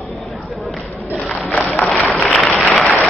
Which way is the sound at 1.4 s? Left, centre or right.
Left.